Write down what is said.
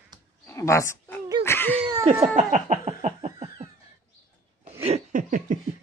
بس۔